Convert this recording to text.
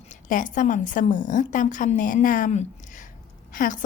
และสม่ำเสมอตามคำแนะนำ หาก